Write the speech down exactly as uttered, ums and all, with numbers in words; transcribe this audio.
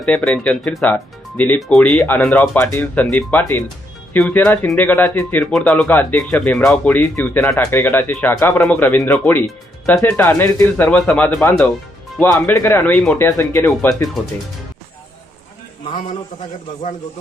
प्रेमचंद शिरसाट, दिलीप कोळी, आनंदराव पाटील, संदीप पाटील, शिवसेना शिंदे गटाचे शिरपूर तालुका अध्यक्ष भीमराव कोळी, शिवसेना ठाकरे गटाचे शाखा प्रमुख रवींद्र कोळी तसेच टारनेर येथील सर्व समाज बांधव व आंबेडकरी अनुयायी मोठ्या संख्येने उपस्थित होते. महामानव तथागत भगवान गौतम.